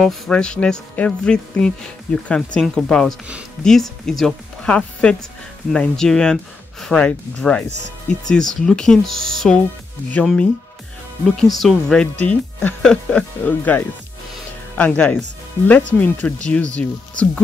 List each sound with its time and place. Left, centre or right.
0.0 s speech: centre
4.6 s speech: centre
7.0 s speech: centre
13.5 s speech: left